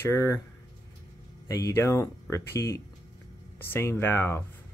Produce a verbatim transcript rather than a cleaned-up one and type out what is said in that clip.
Sure that you don't repeat the same valve.